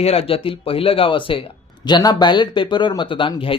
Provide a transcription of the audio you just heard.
हे राज्यातील पहिलं गाव असे ज्यांना बॅलेट पेपरवर मतदान घ्यायचं.